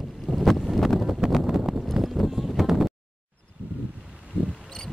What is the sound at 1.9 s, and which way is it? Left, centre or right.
Clip-clop, centre.